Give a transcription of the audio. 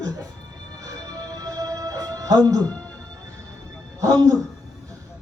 ಅಂದು ಅಂದು.